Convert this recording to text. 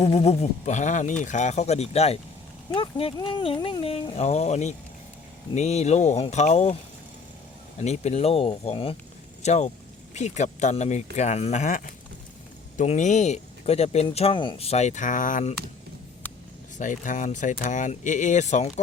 บุบบุบบุบนี่ขาเขากระดิกได้ งอกแงกงแงกแงกแงกอ๋อนี่โล่ของเขา อันนี้เป็นโล่ของเจ้าพี่กัปตันอเมริกันนะฮะ ตรงนี้ก็จะเป็นช่องใส่ถ่าน ใส่ถ่านใส่ถ่าน AA 2